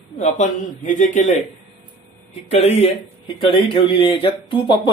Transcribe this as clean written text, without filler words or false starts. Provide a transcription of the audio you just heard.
आपण हे जे केलंय, ही कढई आहे, ही कढई ठेवलेली आहे, याच्यात तूप आपण.